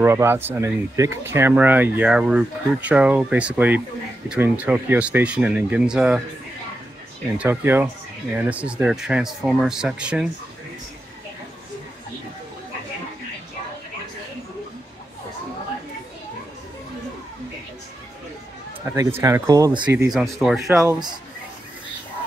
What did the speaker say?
Robots. I'm in Bic Camera Yurakucho, basically between Tokyo Station and Ginza in Tokyo. And this is their Transformer section. I think it's kind of cool to see these on store shelves.